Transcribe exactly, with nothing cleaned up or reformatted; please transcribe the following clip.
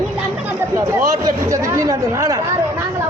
நீ லஞ்சம் கண்ட பிச்சை. ரோட்டை பிச்சை நீ நானா? யாரு? நாங்களா?